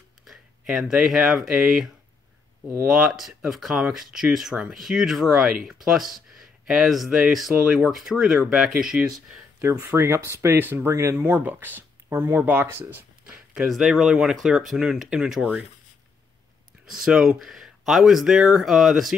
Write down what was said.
And they have a lot of comics to choose from. A huge variety. Plus, as they slowly work through their back issues, they're freeing up space and bringing in more books or more boxes because they really want to clear up some new inventory. So I was there this